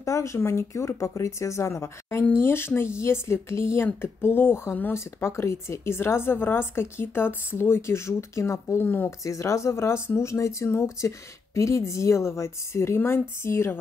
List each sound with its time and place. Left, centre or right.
0.0 s a woman's voice: left
4.9 s a woman's voice: left
9.2 s a woman's voice: left